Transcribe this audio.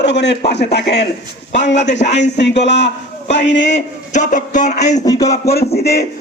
জনগণের পাশে থাকেন। বাংলাদেশে আইন শৃঙ্খলা বাহিনী যতক্ষণ আইন শৃঙ্খলা পরিস্থিতি।